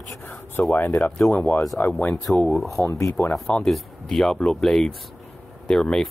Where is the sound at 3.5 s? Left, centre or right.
Centre.